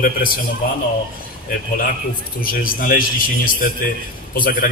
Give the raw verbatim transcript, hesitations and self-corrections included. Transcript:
Represjonowano Polaków, którzy znaleźli się niestety poza granicami.